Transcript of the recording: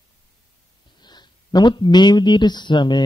නමුත් මේ විදිහට මේ